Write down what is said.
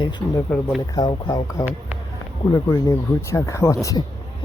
সুন্দর করে বলে খাও খাও খাও, কুলে করে নিয়ে ঘুরছে আর খাওয়াচ্ছে।